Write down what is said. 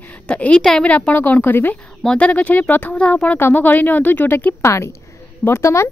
ତ ଏଇ ଟାଇମ୍ରେ ଆପଣ କ'ଣ କରିବେ? ମନ୍ଦାର ଗଛରେ ପ୍ରଥମତଃ ଆପଣ କାମ କରିନିଅନ୍ତୁ, ଯେଉଁଟାକି ପାଣି। ବର୍ତ୍ତମାନ।